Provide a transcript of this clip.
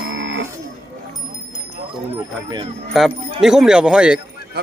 ตรงลูกครับแม่ ครับ มีคุ้มเดียวบ่ห้อยเอก